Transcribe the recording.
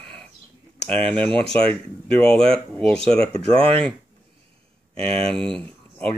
And then once I do all that, we'll set up a drawing, and I'll